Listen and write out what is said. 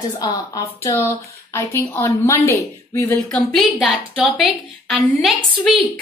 Is after, I think on Monday, we will complete that topic. And next week,